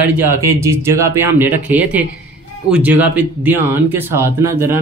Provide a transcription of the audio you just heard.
जाके जिस जगह पे हमने रखे थे उस जगह पे ध्यान के साथ ना ज़रा।